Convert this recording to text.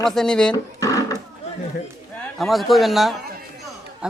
আমার কাছে নিবেন, আমার কাছে কইবেন না।